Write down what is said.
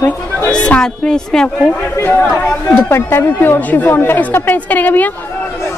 साथ में इसमें आपको दुपट्टा भी प्योर शिफॉन का। इसका प्राइस करेगा भैया?